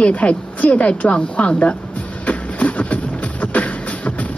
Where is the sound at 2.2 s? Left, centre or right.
Left.